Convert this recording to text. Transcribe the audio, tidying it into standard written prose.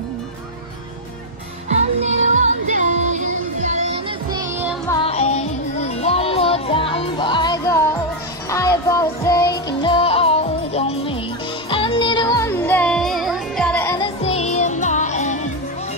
I need one dance, got Hennessy in my hands. One more time before I go. Higher power taking hold on me. I need one dance, got a Hennessy in my hands.